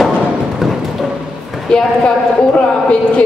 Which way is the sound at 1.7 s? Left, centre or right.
Centre.